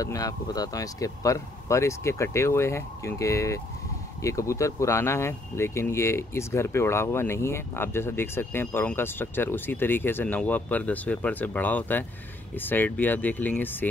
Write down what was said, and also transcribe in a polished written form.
मैं आपको बताता हूँ इसके पर इसके कटे हुए हैं क्योंकि ये कबूतर पुराना है लेकिन ये इस घर पे उड़ा हुआ नहीं है। आप जैसा देख सकते हैं परों का स्ट्रक्चर उसी तरीके से 9वां पर 10वें पर से बड़ा होता है। इस साइड भी आप देख लेंगे।